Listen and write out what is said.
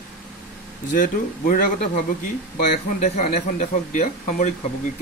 যিহেতু বহিৰাগত ভাবুকি বা এখন দেশে আন এখন দেশক দিয়া সামৰিক ভাবুকি।